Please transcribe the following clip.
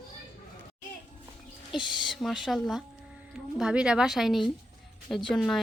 ইস মাশাল্লাহ, ভাবিরা বাসায় নেই, এর জন্য।